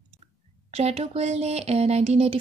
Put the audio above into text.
क्रेटोक्विल ने 1984।